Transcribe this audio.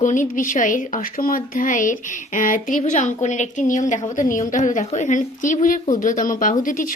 গণিত বিষয়ের অষ্টম অধ্যায়ের ত্রিভুজ অঙ্কনের একটি নিয়ম দেখাবো। তো নিয়মটা হলো, দেখো এখানে ত্রিভুজের ক্ষুদ্রতম বাহু দুটি।